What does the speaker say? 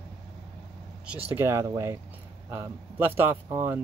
Just to get out of the way, left off on